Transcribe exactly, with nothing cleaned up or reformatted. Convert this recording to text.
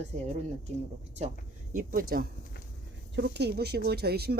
이런 느낌으로. 그쵸? 이쁘죠? 저렇게 입으시고 저희 신발.